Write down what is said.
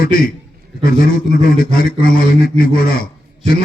ఇక్కడ జరుగుతున్నటువంటి కార్యక్రమాలన్నింటినీ కూడా చిన్న.